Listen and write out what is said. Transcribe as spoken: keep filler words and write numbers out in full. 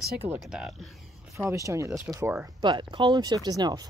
Take a look at that. I've probably shown you this before, but column shift is now a